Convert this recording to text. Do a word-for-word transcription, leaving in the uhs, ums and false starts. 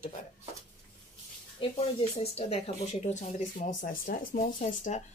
পারে। এরপরে যে সাইজটা দেখাবো সেটা হচ্ছে আমাদের স্মল সাইজটা। স্মল সাইজটা।